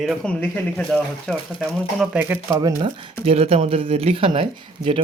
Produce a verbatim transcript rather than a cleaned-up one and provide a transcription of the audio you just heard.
এরকম লিখে লিখে দেওয়া হচ্ছে, অর্থাৎ এমন কোনো প্যাকেট পাবেন না যেটাতে আমাদের লেখা নাই যেটা।